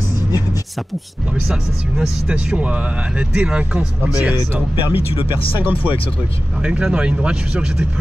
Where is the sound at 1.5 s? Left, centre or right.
Centre.